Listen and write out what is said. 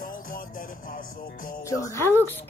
Yo, that looks